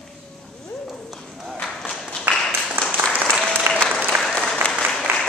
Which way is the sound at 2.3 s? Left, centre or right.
Right.